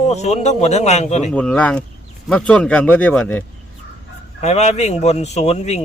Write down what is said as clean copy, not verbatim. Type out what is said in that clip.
ศูนย์ทั้งบนทั้งล่างตัวนี้ ศูนย์บนล่างมันส้นกันเมื่อที่บัดนี้ ให้ว่าวิ่งบนศูนย์วิ่ง